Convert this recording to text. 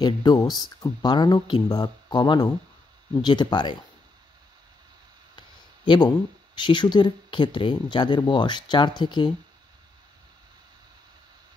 এর ডোজ বাড়ানো কিংবা কমানো যেতে পারে। এবং শিশুদের ক্ষেত্রে যাদের বয়স 4 থেকে